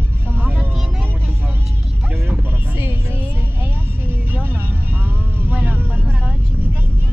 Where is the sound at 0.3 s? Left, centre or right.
Right.